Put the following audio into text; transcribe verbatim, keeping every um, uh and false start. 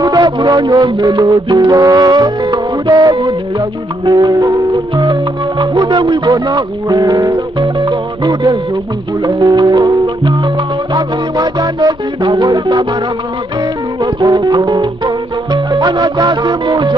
Ude bụrụ onye omele odibo, ude bụ na ya wulie, ude nwe Igbo na uwe, ude nzogbu ngwule. Abụghị nwaja na-eji na wọlịta mara m elu okoko. Onye chasị m ụzọ.